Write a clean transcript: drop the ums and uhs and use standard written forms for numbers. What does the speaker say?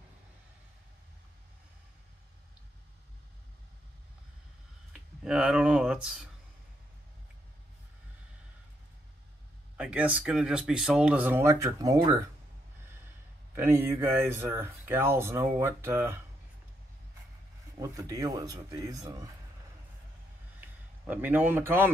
Yeah, I don't know. That's, I guess, gonna just be sold as an electric motor. If any of you guys or gals know what the deal is with these, then let me know in the comments.